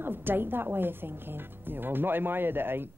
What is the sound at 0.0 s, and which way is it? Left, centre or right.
Speech, right.